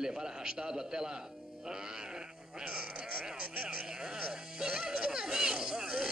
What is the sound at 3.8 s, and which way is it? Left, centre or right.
Music, right.